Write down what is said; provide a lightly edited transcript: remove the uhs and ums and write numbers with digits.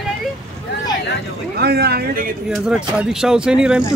ये हज़रत सादिक शाह हुसैनी रहमतुल्लाह।